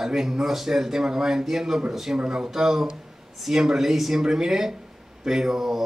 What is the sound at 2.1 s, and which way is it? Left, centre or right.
Speech, right.